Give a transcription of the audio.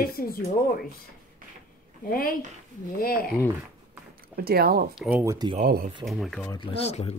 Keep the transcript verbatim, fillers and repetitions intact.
This is yours. Hey? Yeah. Mm. With the olive. Oh, with the olive. Oh my God. Let's oh. let,